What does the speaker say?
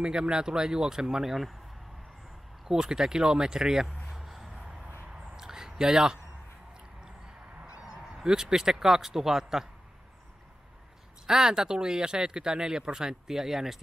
Minkä minä tulen juoksemaan, niin on 60 kilometriä. Ja 1,2 tuhatta ääntä tuli ja 74% äänesti.